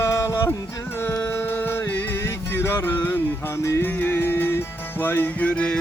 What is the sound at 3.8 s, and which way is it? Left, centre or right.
Music, left.